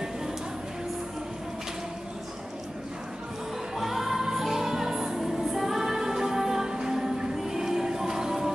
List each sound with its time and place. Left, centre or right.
3.7 s music: centre